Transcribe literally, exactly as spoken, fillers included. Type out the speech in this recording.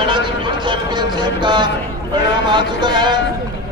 Championship का परिणाम आ चुका है।